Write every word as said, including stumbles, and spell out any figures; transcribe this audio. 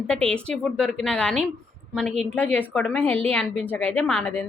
ఎంత tasty food దొరికినా కానీ మనకి ఇంట్లో చేసుకోవడమే హెల్దీ అనిపించకైతే మానదు.